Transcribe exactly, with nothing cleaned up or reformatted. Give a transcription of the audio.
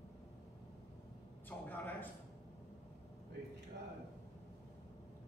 That's all God asked for. Praise God.